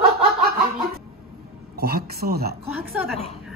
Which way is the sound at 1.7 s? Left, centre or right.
Right.